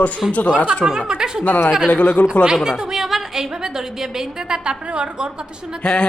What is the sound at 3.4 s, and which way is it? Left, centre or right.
A woman's voice, centre.